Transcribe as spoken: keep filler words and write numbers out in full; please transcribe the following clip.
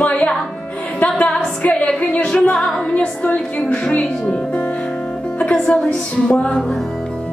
Моя татарская княжна, мне стольких жизней оказалось мало.